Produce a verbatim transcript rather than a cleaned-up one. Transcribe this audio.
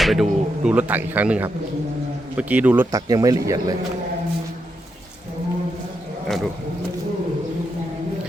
ไปดูดูรถตักอีกครั้งหนึ่งครับ เมื่อกี้ดูรถตักยังไม่ละเอียดเลย เอาดู